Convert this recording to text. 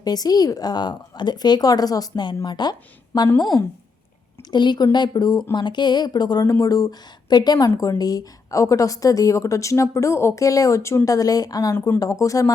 చెప్పేసి అదే fake orders వస్తున్నాయి అన్నమాట. మనము తెలియకుండా ఇప్పుడు మనకే ఇప్పుడు ఒక 2, 3 పెట్టామనుకోండి, ఒకటి వస్తుంది. ఒకటి వచ్చినప్పుడు ఓకేలే వచ్చి ఉంటుందిలే అని అనుకుంటాం. ఒక్కొక్కసారి.